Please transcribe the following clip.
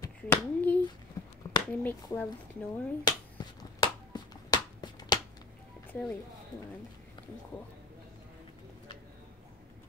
Stringy. They make loud noise. It's really fun and cool.